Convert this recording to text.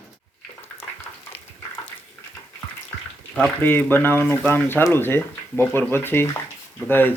ફાફડી બનાવવાનું કામ ચાલુ છે. બપોર પછી બધા.